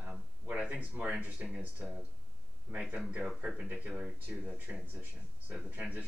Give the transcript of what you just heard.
What I think is more interesting is to make them go perpendicular to the transition. So the transition